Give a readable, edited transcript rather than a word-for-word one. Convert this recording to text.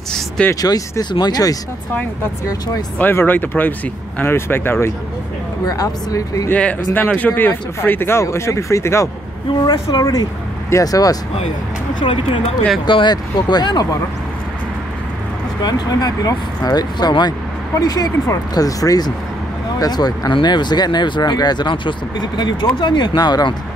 It's their choice. This is my choice. That's fine. That's your choice. I have a right to privacy, and I respect that right. We're absolutely. Yeah, and then I should be free to go. I should be free to go. You were arrested already? Yes, I was. Oh yeah. I'm sure I get you in that way. Yeah, go ahead. Walk away. Yeah, no bother. That's grand. I'm happy enough. All right, so am I. What are you shaking for? Because it's freezing. Oh, that's why. And I'm nervous. I get nervous around guards. I don't trust them. Is it because you've drugs on you? No, I don't.